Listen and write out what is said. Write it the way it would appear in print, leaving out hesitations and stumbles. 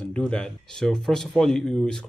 Do that. So first of all, you scroll